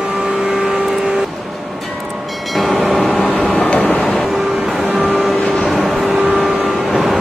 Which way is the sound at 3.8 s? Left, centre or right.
Left.